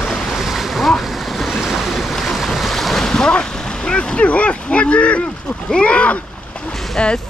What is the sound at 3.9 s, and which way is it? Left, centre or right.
Speech, left.